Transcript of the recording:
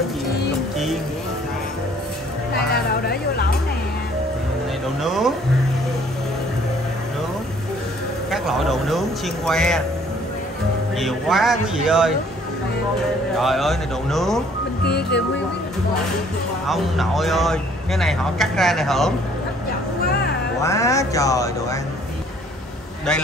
Cơm chiên. Này là đồ để vô lẩu nè. Này đồ nướng. Nướng. Các loại đồ nướng xiên que. Nhiều quá quý vị ơi. Trời ơi, này đồ nướng. Bên kia kìa nguyên cái ông nội ơi, cái này họ cắt ra này hưởng. Hấp dẫn quá à. Quá trời đồ ăn. Đây.